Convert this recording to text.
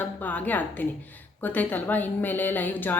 ಆಗೇ ಆಗ್ತೀನಿ, ಗೊತ್ತಾಯ್ತಲ್ವಾ? ಇನ್ಮೇಲೆ ಲೈವ್.